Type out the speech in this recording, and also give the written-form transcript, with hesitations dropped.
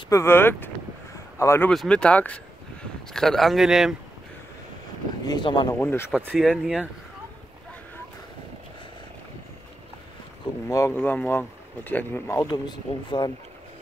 Bewölkt, aber nur bis mittags. Ist gerade angenehm. Dann gehe ich noch mal eine Runde spazieren hier. Gucken morgen, übermorgen. Wollte ich eigentlich mit dem Auto ein bisschen rumfahren.